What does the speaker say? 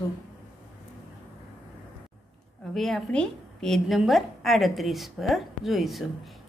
હવે આપણે page number 38 પર જોઈશું.